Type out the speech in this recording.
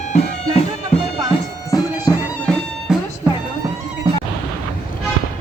Platoon number 5, Surat શહેર police પુરુષ platoon, जिसके.